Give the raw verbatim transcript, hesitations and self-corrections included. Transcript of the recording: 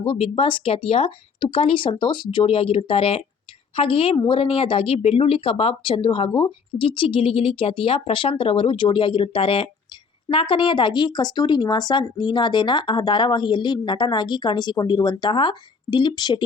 Big boss ಖ್ಯಾತಿಯ ತುಕಾಲಿ ಸಂತೋಷ್ ಜೋಡಿಯಾಗಿರುತ್ತಾರೆ. ಹಾಗೆಯೇ ಮೂರನೆಯದಾಗಿ ಬೆಳ್ಳುಳ್ಳಿ ಕಬಾಬ್ ಚಂದ್ರು ಹಾಗೂ ಗಿಚ್ಚಿ ಗಿಲಿಗಿಲಿ ಖ್ಯಾತಿಯ ಪ್ರಶಾಂತ್ ರವರು ಜೋಡಿಯಾಗಿರುತ್ತಾರೆ. ನಾಲ್ಕನೆಯದಾಗಿ ಕಸ್ತೂರಿ ನಿವಾಸ ನೀನಾದೇನ ಆ ಧಾರಾವಾಹಿಯಲ್ಲಿ ನಟನಾಗಿ ಕಾಣಿಸಿಕೊಂಡಿರುವಂತಹ ದಿಲೀಪ್ ಶೆಟ್ಟಿ.